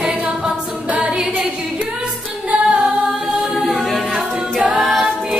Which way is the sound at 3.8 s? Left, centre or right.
Centre.